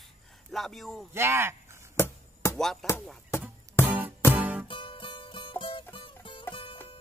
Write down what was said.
Love you. Yeah! Watawat.